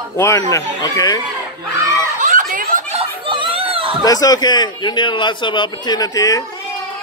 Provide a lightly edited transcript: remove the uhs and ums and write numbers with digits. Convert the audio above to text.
One, okay. That's okay. You need lots of opportunity.